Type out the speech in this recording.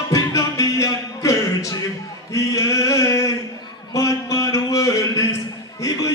Up in the me handkerchief, yeah. Madman world is. Even.